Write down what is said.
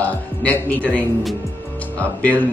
net metering bill.